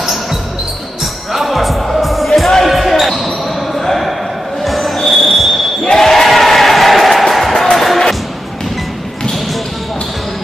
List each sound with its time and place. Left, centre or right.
1.3 s music: centre
2.6 s basketball bounce: centre
4.6 s a sound: centre
5.9 s music: centre